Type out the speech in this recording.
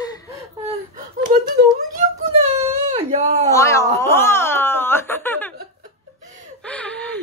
아, 만두 너무 귀엽구나. 야. 아야.